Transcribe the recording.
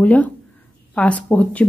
Passo por